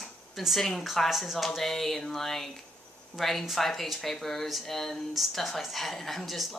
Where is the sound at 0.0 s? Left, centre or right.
Centre.